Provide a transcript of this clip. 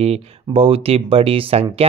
बहुत ही बड़ी संख्या।